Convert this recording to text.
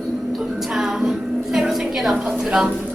도착. 새로 생긴 아파트라.